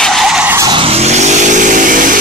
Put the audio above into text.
(no speech)